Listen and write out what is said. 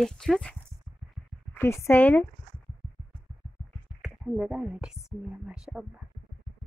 አያችሁት? ደስ አይልም? ቀለም በጣም ነው ደስ የሚለው ማሻአላህ።